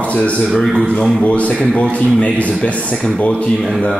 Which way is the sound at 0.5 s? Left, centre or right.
Centre.